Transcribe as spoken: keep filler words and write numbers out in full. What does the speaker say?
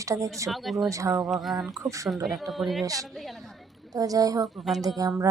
দেখছো পুরো ঝাউ বাগান, খুব সুন্দর একটা পরিবেশ। তো যাই হোক, ওখান থেকে আমরা।